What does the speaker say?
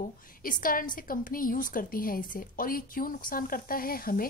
इस कारण से कंपनी यूज करती है इसे। और ये क्यों नुकसान करता है हमें?